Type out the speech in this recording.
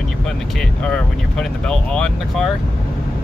When you're putting the kit, or when you're putting the belt on the car.